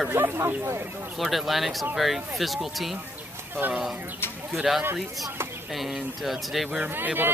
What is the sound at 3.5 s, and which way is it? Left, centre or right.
Speech, right.